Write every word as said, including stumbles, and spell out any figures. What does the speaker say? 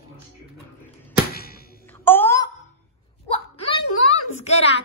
Oh! What? My mom's good at